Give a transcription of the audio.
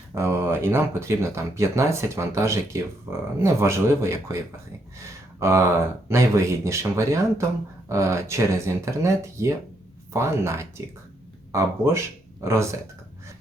І нам потрібно там 15 вантажиків, неважливо якої ваги. Найвигіднішим варіантом через інтернет є Фанатік або ж Розетка.